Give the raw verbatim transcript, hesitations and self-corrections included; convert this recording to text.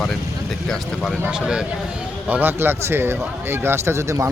পারেন, দেখতে আসতে পারেন। আসলে অবাক লাগছে এই গাছটা যদি মানুষ।